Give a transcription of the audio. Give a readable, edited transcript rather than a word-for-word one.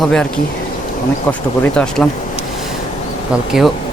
হবে আর কি, অনেক কষ্ট করেই তো আসলাম। কালকেও।